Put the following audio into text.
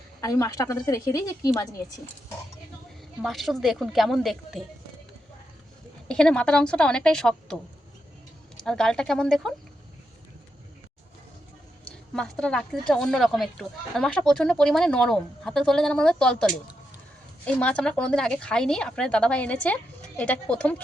আমি মাছটা আপনাদেরকে দেখিয়ে দিই যে কী মাছ নিয়েছি। মাছটা শুধু দেখুন কেমন দেখতে। এখানে মাথার অংশটা অনেকটাই শক্ত, আর গালটা কেমন দেখুন। মাছটার আকৃতিটা অন্যরকম একটু, আর মাছটা প্রচণ্ড পরিমাণে নরম, হাতে তোলে যেন মনে হয় তলতলে। এই মাছ আমরা কোনোদিন আগে খাইনি, আপনাদের দাদাভাই এনেছে, এটা প্রথম।